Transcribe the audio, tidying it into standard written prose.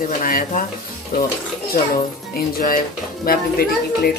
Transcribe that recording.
बनाया था। तो चलो एंजॉय। मैं अपनी बेटी की प्लेट।